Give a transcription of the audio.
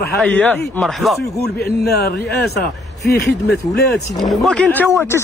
اييه مرحبا. خصو يقول بان الرئاسة في خدمة ولاد سيدي مومن. ولكن انت.